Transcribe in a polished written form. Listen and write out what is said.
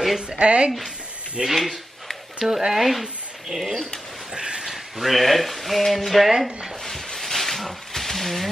Is eggs. Eggies. 2 eggs. And bread. And bread. Wow.